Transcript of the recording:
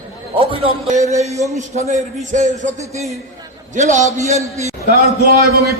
অভিনন্দনের এই অনুষ্ঠানের বিশেষ অতিথি জেলা বিএনপি। তার দোয়া এবং।